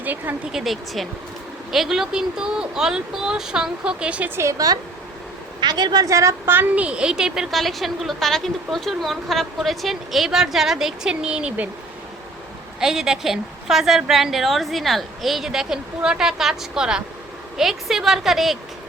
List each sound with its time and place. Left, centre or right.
0.0 s speech: right
0.5 s a woman's voice: centre
4.4 s a woman's voice: right
5.5 s a woman's voice: right
6.1 s a woman's voice: right
6.7 s a woman's voice: centre
12.8 s a woman's voice: centre